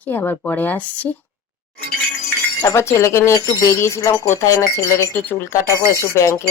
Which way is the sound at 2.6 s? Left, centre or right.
Left.